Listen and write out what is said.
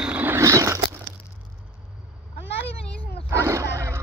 I'm not even using the fast battery.